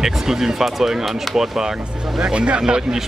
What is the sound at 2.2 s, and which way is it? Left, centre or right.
Speech, right.